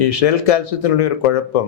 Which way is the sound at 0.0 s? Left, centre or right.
Left.